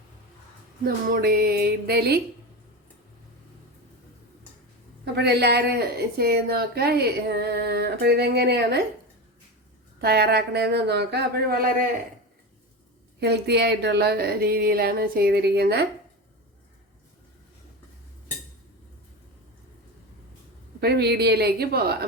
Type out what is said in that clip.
നമ്മുടെ ഇഡ്ഡലി. അപ്പോഴെല്ലാവരും ചെയ്ത് നോക്കുക. അപ്പോഴിതെങ്ങനെയാണ് തയ്യാറാക്കണമെന്ന് നോക്കാം. അപ്പോൾ വളരെ ഹെൽത്തി ആയിട്ടുള്ള രീതിയിലാണ് ചെയ്തിരിക്കുന്നത്. അപ്പോൾ വീഡിയോയിലേക്ക് പോകാം.